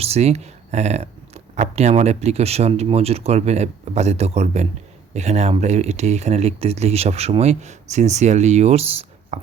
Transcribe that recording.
আপনি আমার অ্যাপ্লিকেশন মঞ্জুর করবেন, বাধিত করবেন। এখানে আমরা এটি এখানে লিখি সবসময় সিনসিয়ারলি ইয়োর্স।